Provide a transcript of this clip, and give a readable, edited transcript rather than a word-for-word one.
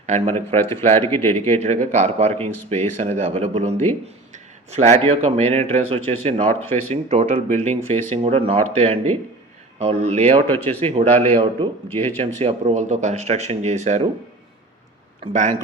And మనకి ప్రతి ఫ్లాట్కి డెడికేటెడ్గా car parking space అనేది అవైలబుల్ ఉంది. ఫ్లాట్ యొక్క మెయిన్ ఎంట్రన్స్ వచ్చేసి north facing, total building facing కూడా నార్తే అండి. లేఅవుట్ వచ్చేసి హుడా లేఅవుట్, జిహెచ్ఎంసీ అప్రూవల్తో కన్స్ట్రక్షన్ చేశారు. బ్యాంక్.